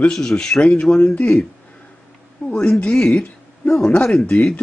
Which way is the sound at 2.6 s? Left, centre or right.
Left.